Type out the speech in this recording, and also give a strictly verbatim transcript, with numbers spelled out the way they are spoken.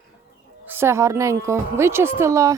Все гарненько вичистила.